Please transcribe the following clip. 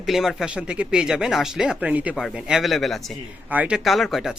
Glamour fashion থেকে পেয়ে যাবেন, আসলে আপনারা নিতে পারবেন, অ্যাভেলেবেল আছে। আর এটা কালার কয়টা আছে?